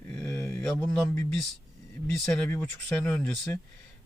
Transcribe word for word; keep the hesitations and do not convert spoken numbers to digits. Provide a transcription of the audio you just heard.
E, ya bundan bir, bir, bir sene, bir buçuk sene öncesi.